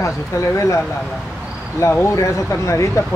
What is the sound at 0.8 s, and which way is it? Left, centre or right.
Speech, centre.